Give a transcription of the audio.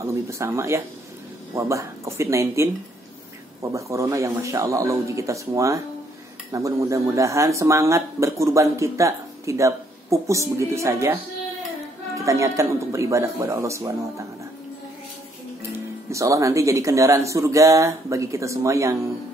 Maklumi bersama ya, wabah COVID-19, wabah corona yang Masya Allah, Allah uji kita semua. Namun mudah-mudahan semangat berkurban kita tidak pupus begitu saja. Kita niatkan untuk beribadah kepada Allah Subhanahu wa Ta'ala. Insya Allah nanti jadi kendaraan surga bagi kita semua yang